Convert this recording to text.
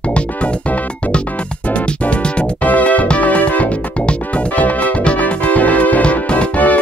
(no speech)